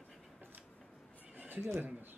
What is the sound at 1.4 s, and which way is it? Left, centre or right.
Neigh, right.